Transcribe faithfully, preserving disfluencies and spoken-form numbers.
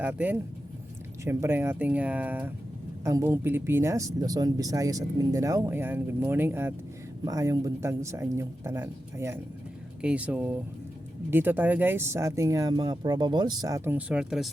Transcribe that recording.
Atin. Siyempre ang ating uh, ang buong Pilipinas, Luzon, Visayas at Mindanao. Ayan, good morning at maayong buntag sa inyong tanan. Ayan. Okay, so dito tayo guys sa ating uh, mga probables sa atong Swertres.